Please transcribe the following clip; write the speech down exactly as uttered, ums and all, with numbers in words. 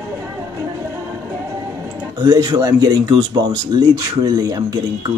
Literally, I'm getting goosebumps. Literally, I'm getting goosebumps.